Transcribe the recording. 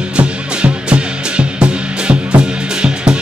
(no speech)